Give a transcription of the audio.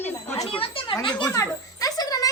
ಕೂಚು. ಮತ್ತೆ ಮಾಡು, ನಂಗೆ ಮಾಡು. ನಕ್ಷತ್ರ.